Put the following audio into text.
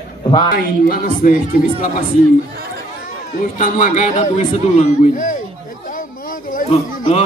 Vai indo lá nas festas, viu lá pra cima. Hoje tá no H da doença do lango, ele. Ele tá amando lá em cima.